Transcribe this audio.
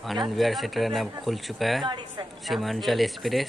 आनंद विहार से ट्रेन अब खुल चुका है, सीमांचल एक्सप्रेस।